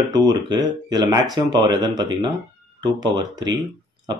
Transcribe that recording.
2 இருக்குது. இதில் maximum power எதுன்னு பார்த்தீங்கன்னா 2 பவர் 3.